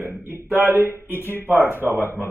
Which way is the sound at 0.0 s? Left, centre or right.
Right.